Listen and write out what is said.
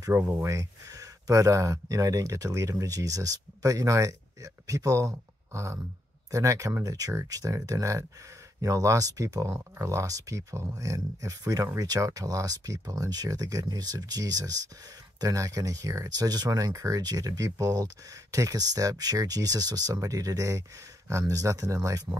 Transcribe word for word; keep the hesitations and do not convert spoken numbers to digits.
Drove away. But, uh, you know, I didn't get to lead him to Jesus. But, you know, I, people, um, they're not coming to church. They're, they're not, you know, lost people are lost people. And if we don't reach out to lost people and share the good news of Jesus, they're not gonna hear it. So I just wanna encourage you to be bold, take a step, share Jesus with somebody today. Um, there's nothing in life more